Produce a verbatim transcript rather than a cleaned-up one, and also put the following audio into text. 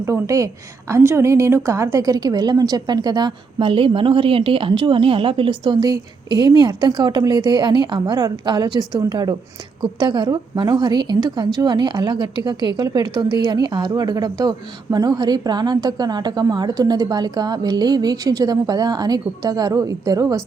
ఉంటే అంజుని నేను కార్ దగ్గరికి వెళ్ళమని చెప్పాను కదా, మళ్ళీ మనోహరి అంటే అంజు అని అలా పిలుస్తోంది, ఏమీ అర్థం కావటం లేదే అని అమర్ ఆలోచిస్తూ ఉంటాడు. గుప్తా గారు మనోహరి ఎందుకు అంజు అని అలా గట్టిగా కేకలు పెడుతుంది అని ఆరు అడగడంతో మనోహరి ప్రాణాంతక నాటకం ఆడుతున్నది బాలిక, వెళ్ళి వీక్షించుదాము పదా అని గుప్తా గారు ఇద్దరు వస్తూ.